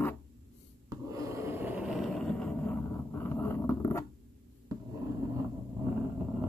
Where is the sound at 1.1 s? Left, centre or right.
Centre.